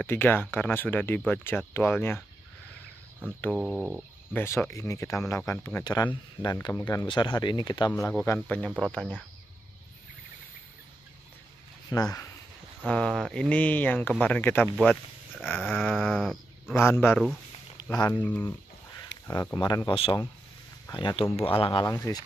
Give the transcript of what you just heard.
Ketiga, karena sudah dibuat jadwalnya untuk besok ini kita melakukan pengecoran dan kemungkinan besar hari ini kita melakukan penyemprotannya. Nah, ini yang kemarin kita buat lahan baru, lahan kemarin kosong, hanya tumbuh alang-alang sih.